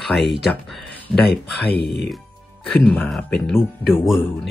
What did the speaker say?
ใครจับได้ไพ่ ขึ้นมาเป็นรูป The World.